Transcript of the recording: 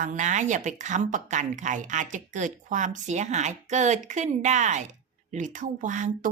งนะ อย่าไปค้ำประกันใครอาจจะเกิดความเสียหายเกิดขึ้นได้ หรือถ้าวางตัว